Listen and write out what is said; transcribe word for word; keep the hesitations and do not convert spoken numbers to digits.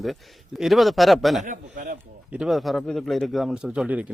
இருபது பரப்பு என்ன? இருபது பரப்பு இதுக்குள்ள இருக்குதான்னு சொல்லி சொல்லியிருக்கு.